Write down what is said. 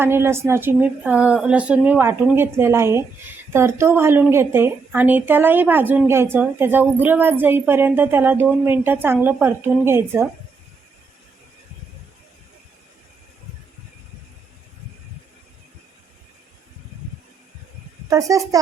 आणि लसणाची मी लसूण मी वाटून घेतलेला आहे, तर तो घालून घेते आणि त्यालाही भाजून घ्यायचं. त्याचा उग्रवास जाईपर्यंत त्याला 2 मिनटं चांगलं परतून घ्यायचं. तसेच.